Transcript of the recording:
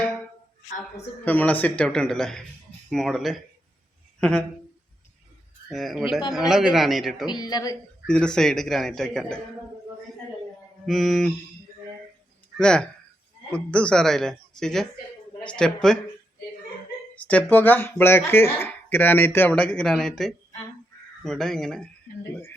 നമ്മളെ sit out ഉണ്ടല്ലേ model. ഇവിടെ അവിടെ ഗ്രാനൈറ്റ് ഇട്ടു. പില്ലറ്. ഇതിന്റെ സൈഡ് ഗ്രാനൈറ്റ് ഒക്കെ ഉണ്ട്. അല്ലേ? ഇത് ഉഷാറായില്ലേ സിജ? സ്റ്റെപ്പൊക്കെ ബ്ലാക്ക് ഗ്രാനൈറ്റ്, അവിടെ ഗ്രാനൈറ്റ്, ഇവിടെ ഇങ്ങനെ. ഉണ്ട്.